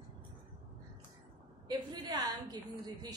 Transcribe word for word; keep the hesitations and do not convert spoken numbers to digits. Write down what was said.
Every day I am giving revision.